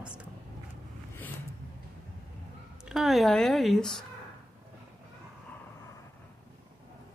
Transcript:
Ai, ai, é isso.